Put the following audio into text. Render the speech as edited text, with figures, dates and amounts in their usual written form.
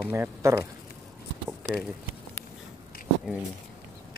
Meter. Oke. Ini nih.